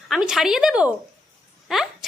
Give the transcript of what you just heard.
আমি ছাড়িয়ে দেবো? হ্যাঁ।